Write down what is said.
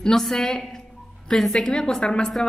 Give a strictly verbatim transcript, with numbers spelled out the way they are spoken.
No sé, pensé que me iba a costar más trabajo.